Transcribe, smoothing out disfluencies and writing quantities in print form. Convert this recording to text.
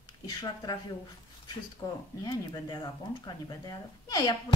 I szlak trafił wszystko. Nie, nie będę jadła pączka, nie będę jadła. Nie, ja po